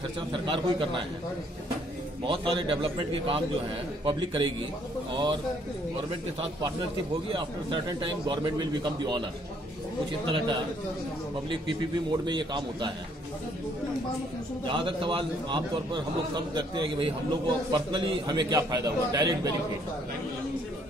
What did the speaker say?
खर्चा सरकार को ही करना है। बहुत सारे डेवलपमेंट के काम जो हैं पब्लिक करेगी और गवर्नमेंट के साथ पार्टनरशिप होगी। After certain time government will become the owner. कुछ इस तरह का public PPP mode में ये काम होता है। जहाँ तक सवाल, आमतौर पर हम लोग सब देखते हैं कि भाई हम लोग को पर्सनली हमें क्या फ़ायदा हुआ, डायरेक्ट बेनिफिट।